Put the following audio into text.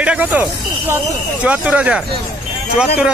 এটা কত? 74,000। 74।